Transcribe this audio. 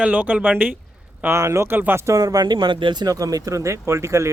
Local బండి, local first owner బండి, మనకు తెలిసిన ఒక మిత్రుంది, పొలిటికల్.